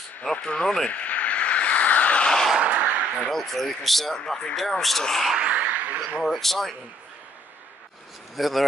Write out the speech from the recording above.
and up and running. And hopefully we can start knocking down stuff. A bit more excitement. The other